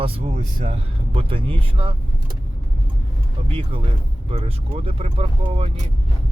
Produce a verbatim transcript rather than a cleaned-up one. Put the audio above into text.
У нас вулиця Ботанічна. Об'їхали перешкоди припарковані.